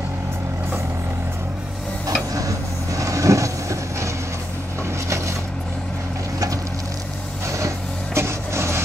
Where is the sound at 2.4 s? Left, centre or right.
Right.